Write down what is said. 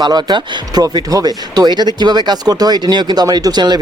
ভালো একটা প্রফিট হবে। তো এটাতে কীভাবে কাজ করতে হয় এটা নিয়েও কিন্তু আমার ইউটিউব চ্যানেলে।